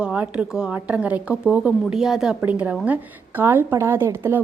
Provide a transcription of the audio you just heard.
ஆற்றுக்கோ ஆற்றங்கரைக்கோ போக முடியாது அப்படிங்கிறவங்க கால் படாத இடத்துல.